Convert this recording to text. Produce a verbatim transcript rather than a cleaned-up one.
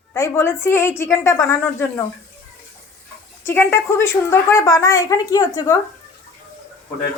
তাই বলেছি এই চিকেনটা বানানোর জন্য। চিকেনটা খুবই সুন্দর করে বানায়। এখানে কি হচ্ছে গো?